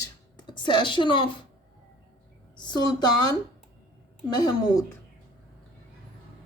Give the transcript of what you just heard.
Accession of Sultan Mahmud.